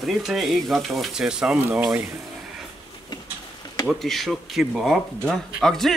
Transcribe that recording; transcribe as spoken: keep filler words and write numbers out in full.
Смотрите и готовьте со мной. Вот еще кебаб, да? А где?